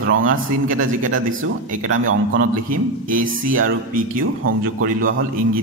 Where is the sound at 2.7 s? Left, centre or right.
Right.